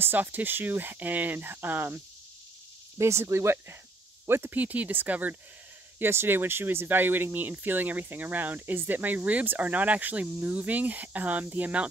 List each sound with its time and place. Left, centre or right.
0.0 s speech: right
3.0 s speech: right
4.6 s speech: right
5.9 s speech: right